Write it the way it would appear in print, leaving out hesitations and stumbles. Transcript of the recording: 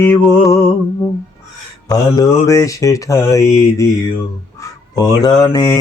ভালোবেসে ঠাই দিও পরাণে।